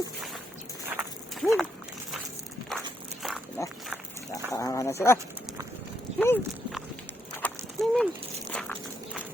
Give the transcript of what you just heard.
Ming. Na, nakakahangan na sila. Ming. Ming, Ming.